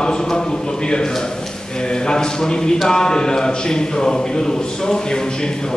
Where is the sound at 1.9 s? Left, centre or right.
Centre.